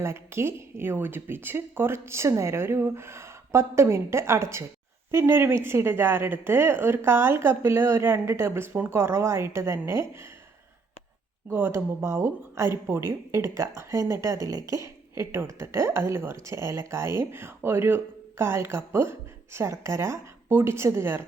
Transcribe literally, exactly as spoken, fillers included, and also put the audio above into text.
ഇളക്കി യോജിപ്പിച്ച് കുറച്ച് നേരം ഒരു പത്ത് മിനിറ്റ് അടച്ച് വെക്കും. പിന്നെ ഒരു മിക്സിയുടെ ജാറെടുത്ത് ഒരു കാൽ കപ്പിൽ ഒരു രണ്ട് ടേബിൾ സ്പൂൺ കുറവായിട്ട് തന്നെ ഗോതമ്പ് മാവും അരിപ്പൊടിയും എടുക്കുക. എന്നിട്ട് അതിലേക്ക് ഇട്ട് കൊടുത്തിട്ട് അതിൽ കുറച്ച് ഏലക്കായും ഒരു കാൽ കപ്പ് ശർക്കര പൊടിച്ചത് ചേർത്ത്.